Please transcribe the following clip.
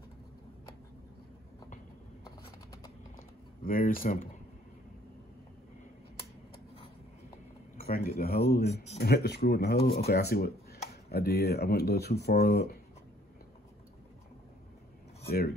Very simple. If I can get the hole in, the screw in the hole. Okay, I see what I did. I went a little too far up. There we